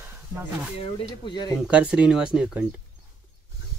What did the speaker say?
Omkar Shrinivas Nilkanth.